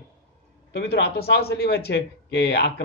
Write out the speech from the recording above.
તો મિત્રો, આ તો સાવ સહેલી વાત છે કે આ.